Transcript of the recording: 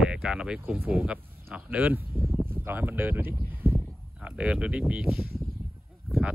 การเอาไปคุมฝูงครับเอาเดิน เราให้มันเดินดูดิ เดินดูดิมี ขา